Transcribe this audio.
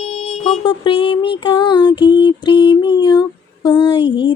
ಒಬ್ಬ ಪ್ರೇಮಿಗಾಗಿ ಪ್ರೇಮಿಯೊಬ್ಬ.